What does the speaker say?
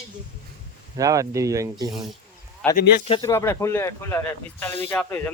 રાવા જ દેવી હોય ભીહોની. આથી બે જ ખેતરો આપણે ખુલ્લે ખુલ્લા રહે. 45 વીઘા આપણે.